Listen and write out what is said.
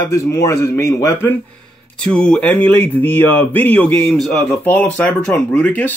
Have this more as his main weapon to emulate the video games, the Fall of Cybertron Bruticus.